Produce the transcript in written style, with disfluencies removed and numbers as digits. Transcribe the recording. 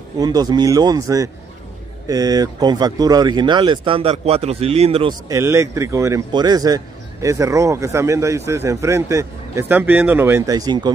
Un 2011 con factura original, estándar, 4 cilindros, eléctrico. Miren, por ese rojo que están viendo ahí ustedes enfrente, están pidiendo 95.